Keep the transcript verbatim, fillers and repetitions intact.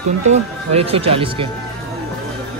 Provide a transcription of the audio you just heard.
सुनते हो, और एक सौ चालीस के।